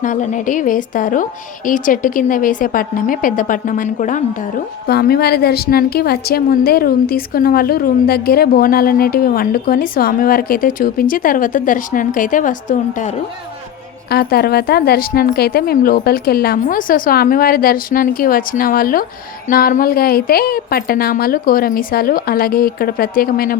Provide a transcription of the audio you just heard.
అనేటివి వేస్తారు. ఈ చెట్టు కింద వేసే పట్నమే పెద్ద పట్నం అని కూడా అంటారు. స్వామివారి దర్శనానికి వచ్చే ముందే రూమ్ తీసుకున్న వాళ్ళు రూమ్ దగ్గరే బోనాలు అనేటివి వండుకొని స్వామివారికి అయితే చూపించి తర్వాత దర్శనానికి అయితే వస్తూ ఉంటారు. ఆ తర్వాత దర్శనానికి అయితే మేము లోపలికి వెళ్ళాము. సో స్వామివారి దర్శనానికి వచ్చిన వాళ్ళు నార్మల్గా అయితే పట్టనామాలు, కోరమిసాలు, అలాగే ఇక్కడ ప్రత్యేకమైన.